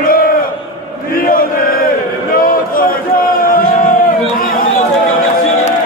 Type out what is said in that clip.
Lyonnais, notre cœur.